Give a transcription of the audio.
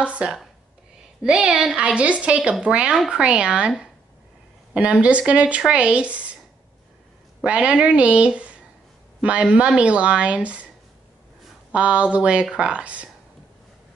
Also. Then I just take a brown crayon and I'm just going to trace right underneath my mummy lines all the way across.